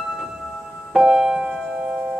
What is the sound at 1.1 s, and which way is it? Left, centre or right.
Music, centre.